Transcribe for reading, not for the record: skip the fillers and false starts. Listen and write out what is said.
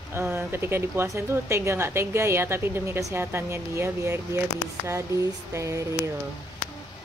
Ketika dipuasin tuh tega nggak tega ya, tapi demi kesehatannya dia biar dia bisa disteril.